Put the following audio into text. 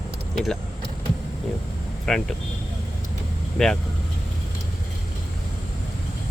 ఇట్లా front, back.